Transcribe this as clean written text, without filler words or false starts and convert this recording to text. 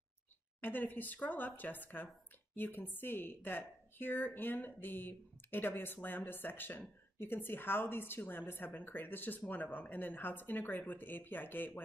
And then if you scroll up, Jessica, you can see that here in the AWS Lambda section, you can see how these two Lambdas have been created. It's just one of them, and then how it's integrated with the API Gateway.